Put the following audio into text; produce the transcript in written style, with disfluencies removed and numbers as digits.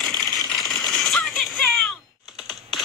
Target down!